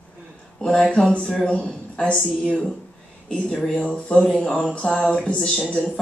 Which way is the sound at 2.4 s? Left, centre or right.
Centre.